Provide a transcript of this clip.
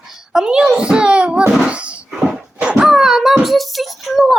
А мені вже вот. А, нам же сідло.